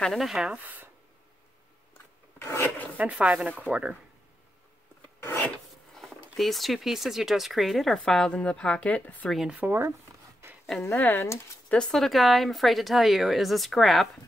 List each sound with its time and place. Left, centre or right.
0.0 s speech: centre
2.3 s filing: left
3.0 s speech: centre
5.9 s speech: centre
9.3 s speech: centre
9.6 s speech: right
10.4 s a sound: right
11.0 s speech: left
11.7 s speech: centre